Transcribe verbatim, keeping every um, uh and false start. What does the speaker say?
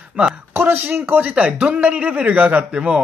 まあ、この進行自体どんなにレベルが上がっても、